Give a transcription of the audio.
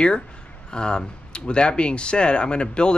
Here. With that being said, I'm going to build